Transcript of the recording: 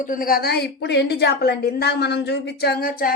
కదా. ఇప్పుడు ఎండి చేపలండి. ఇందాక మనం చూపించాంగా.